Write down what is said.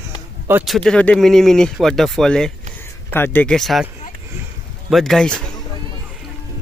और छोटे छोटे mini mini waterfall है कांटे के साथ। But guys.